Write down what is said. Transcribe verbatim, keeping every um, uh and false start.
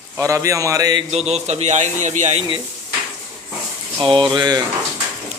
और अभी हमारे एक दो दोस्त अभी आए नहीं, अभी आएंगे। और।